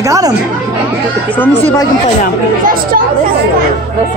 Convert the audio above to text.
Got him. So let me see if I can play now. Just don't.